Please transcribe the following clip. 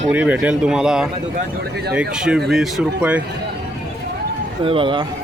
पुरी भेटेल तुम्हाला 120 रुपये. हे बघा.